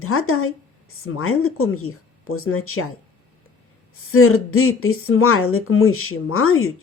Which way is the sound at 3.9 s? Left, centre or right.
Left.